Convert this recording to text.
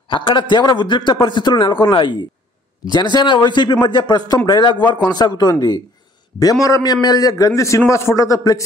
అక్కడ తీవ్ర ఉద్రిక్త పరిస్థితులు నెలకొన్నాయి. జనసేన వైసీపీ మధ్య ప్రస్తుతం డైలాగ్ వార్ కొనసాగుతోంది. భీమవరం ఎమ్మెల్యే గ్రంథి శ్రీనివాస్ ఫోటోతో ఫ్లెక్సీ.